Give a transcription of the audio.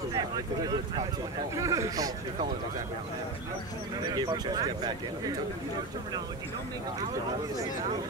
It's exactly what the cops call it. They call it exactly how it happened. They gave them a chance to get back in, and they took it.